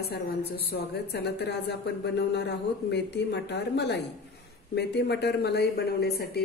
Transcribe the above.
सर्वांचं स्वागत. चला तर आज आपण बनवणार आहोत मेथी मटार मलाई. मेथी मटार मलाई बनवण्यासाठी.